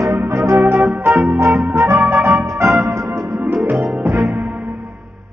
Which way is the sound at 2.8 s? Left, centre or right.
Right.